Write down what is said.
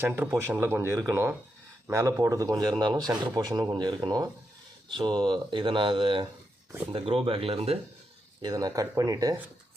Centre போர்ஷனில் கொஞ்சம் இருக்கணும். மேலே போடுறது கொஞ்சம் இருந்தாலும் சென்டர் போர்ஷனும் கொஞ்சம் இருக்கணும். ஸோ இதை நான் இந்த க்ரோ பேக்லேருந்து இதை நான் கட் பண்ணிவிட்டு.